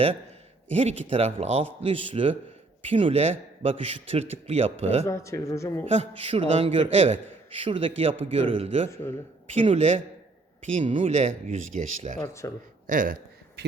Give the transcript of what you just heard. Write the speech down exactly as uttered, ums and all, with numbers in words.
Her iki taraflı altlı üstlü pinule, bakın şu tırtıklı yapı. Biraz daha çevir hocam. O Heh, şuradan gör. Evet. Şuradaki yapı görüldü. Şöyle. Pinule, pinule yüzgeçler. Parçalı. Evet.